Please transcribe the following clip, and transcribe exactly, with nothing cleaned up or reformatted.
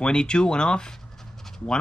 twenty-two, one off. One.